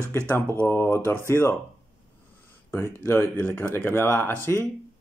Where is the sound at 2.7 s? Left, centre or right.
Left.